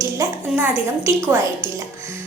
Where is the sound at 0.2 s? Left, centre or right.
Right.